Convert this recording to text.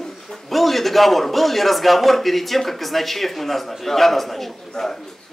Был ли договор, был ли разговор перед тем, как Казначеев мы назначили? Да. Я назначил. Да.